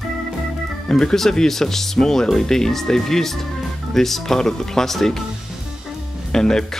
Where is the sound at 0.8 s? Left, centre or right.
Centre.